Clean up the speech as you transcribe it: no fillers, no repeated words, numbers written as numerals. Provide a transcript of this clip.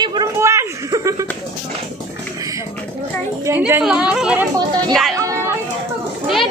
Perempuan. Yang janji. Kirim fotonya. Enggak. Dia.